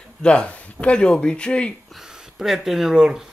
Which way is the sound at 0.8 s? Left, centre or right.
Centre.